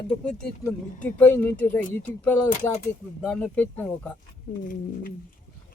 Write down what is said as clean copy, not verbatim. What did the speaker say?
కూతి ఇట్లు మిద్ది పైన ఇంటి ఇటుక పిల్లల చేత ఇట్లు దండ పెట్టిన ఒక.